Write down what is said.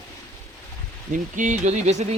নিমকি যদি বেশি দিন।